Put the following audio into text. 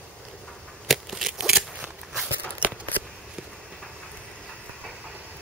(no speech)